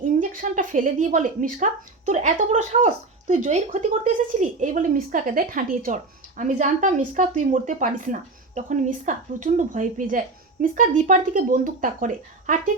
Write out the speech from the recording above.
ইঞ্জেকশনটা ফেলে দিয়ে বলে, মিশকা তোর এত বড় সাহস, তুই জয়ীর ক্ষতি করতে এসেছিলি? এই বলে মিসকাকে দেয় ঠাঁটিয়ে চড়। আমি জানতাম মিসকা তুই মরতে পারিস না। তখন মিসকা প্রচণ্ড ভয় পেয়ে যায়। মিসকা দীপার দিকে বন্দুক তাক করে আর ঠিক।